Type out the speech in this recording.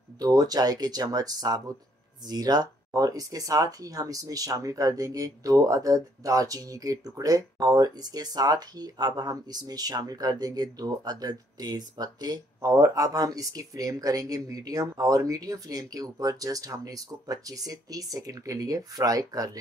2 चाय के चम्मच साबुत ज़ीरा और इसके साथ ही हम इसमें शामिल कर देंगे 2 अदद दालचीनी के टुकड़े और इसके साथ ही अब हम इसमें शामिल कर देंगे 2 अदद तेज़ पत्ते। और अब हम इसकी फ्लेम करेंगे मीडियम और मीडियम फ्लेम के ऊपर जस्ट हमने इसको 25 से 30 सेकंड के लिए फ्राई कर लेना।